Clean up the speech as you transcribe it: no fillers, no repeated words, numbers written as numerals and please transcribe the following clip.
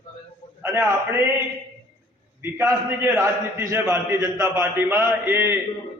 અને આપણી વિકાસની જે રાજનીતિ છે ભારતીય જનતા પાર્ટીમાં એ.